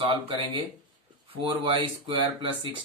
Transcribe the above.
Solve करेंगे 4y square plus 6।